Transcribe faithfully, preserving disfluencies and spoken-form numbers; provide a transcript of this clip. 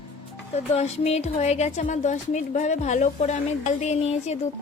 তো দশ মিনিট হয়ে গেছে আমার। দশ মিনিট ভাবে ভালো করে আমি জাল দিয়ে নিয়েছি দুধ।